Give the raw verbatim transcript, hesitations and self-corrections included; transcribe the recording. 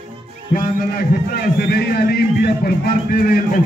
Cuando la jugada se veía limpia por parte del.